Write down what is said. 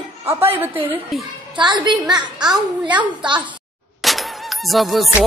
आपा ही बतेरे। चल भी मैं आऊं, ल्याऊं ताश। जब।